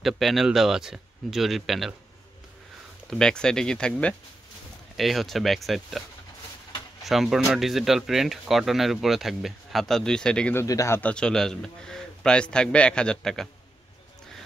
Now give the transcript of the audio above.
একটা প্যানেল দেওয়া আছে, জরির প্যানেল। তো ব্যাক সাইডে কি থাকবে? এই হচ্ছে ব্যাক সাইডটা, সম্পূর্ণ ডিজিটাল প্রিন্ট কটনের উপরে থাকবে। হাতা দুই সাইডে কিন্তু দুইটা হাতা চলে আসবে। প্রাইস থাকবে 1000 টাকা।